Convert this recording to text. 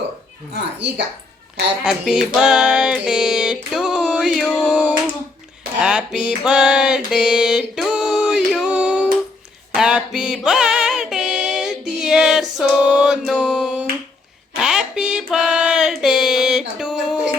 ಹಾಂ, ಈಗ. Happy birthday to you, happy birthday to you, happy birthday dear Sonu, happy birthday to.